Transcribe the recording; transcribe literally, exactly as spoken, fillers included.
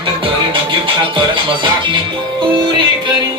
करीन गिफ्ट करत मजाक नहीं पूरी करी।